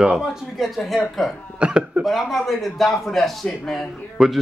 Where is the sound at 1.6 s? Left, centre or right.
Right.